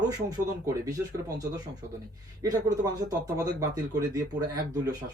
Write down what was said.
সংশোধন করে, বিশেষ করে পঞ্চদশ সংশোধনী, এটা করে তো বাংলাদেশের তত্ত্বাবধায়ক বাতিল করে দিয়ে পুরো একদলীয় শাসন।